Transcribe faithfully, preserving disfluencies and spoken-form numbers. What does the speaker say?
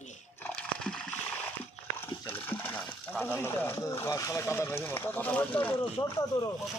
সবটা ধরো।